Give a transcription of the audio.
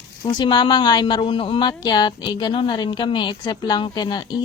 Kung si mama nga ay marunong umakyat, eh gano'n na rin kami, except lang kay na.